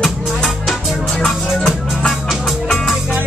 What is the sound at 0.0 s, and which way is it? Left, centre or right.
Music, centre.